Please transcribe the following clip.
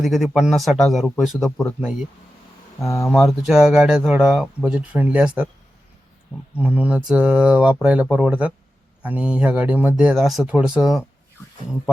कधी कधी 50-60 हजार रुपयेसुद्धा पुरत नाही आहे. मारुतीच्या गाड्या थोडा बजेट फ्रेंडली असतात, म्हणूनच वापरायला परवडतात. आणि ह्या गाडीमध्ये असं थोडंसं.